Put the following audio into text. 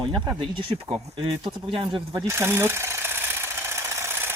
I naprawdę idzie szybko. To, co powiedziałem, że w 20 minut.